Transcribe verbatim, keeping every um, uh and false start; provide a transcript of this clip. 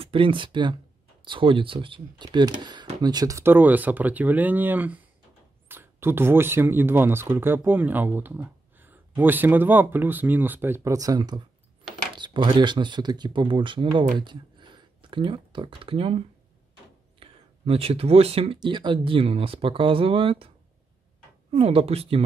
В принципе, сходится все. Теперь, значит, второе сопротивление. Тут восемь и два, насколько я помню. А вот оно. восемь и два плюс-минус пять процентов. То есть погрешность все-таки побольше. Ну, давайте. Ткнем. Так, ткнем. Значит, восемь и один у нас показывает. Ну, допустимо.